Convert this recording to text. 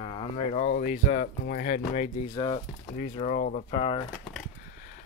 I made all of these up. I went ahead and made these up. These are all the power.